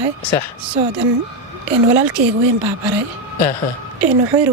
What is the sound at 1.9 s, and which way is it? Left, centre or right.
Speech, right.